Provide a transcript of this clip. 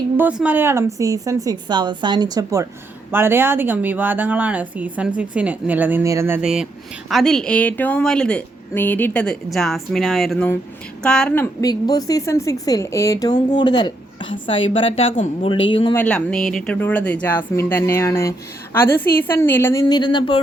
Big boss Malayalam season 6 അവസാനിച്ചപ്പോൾ വളരെയധികം വിവാദങ്ങളാണ് season 6-ന് നിലനിന്നിരുന്നത്. അതിൽ ഏറ്റവും വലുത് നേരിട്ടത് ജാസ്മിനായിരുന്നു. കാരണം big boss season 6-ൽ ഏറ്റവും കൂടുതൽ സൈബർ അറ്റാക്കും ബുള്ളിയുങ്ങുമെല്ലാം നേരിട്ടിട്ടുള്ളത് ജാസ്മിൻ തന്നെയാണ്. അത് സീസൺ നിലനിന്നിരുന്നപ്പോഴും.